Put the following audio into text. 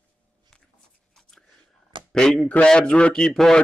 Peyton Krebs, rookie.